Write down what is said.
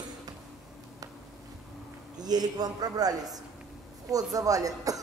Еле к вам пробрались. Вход завален.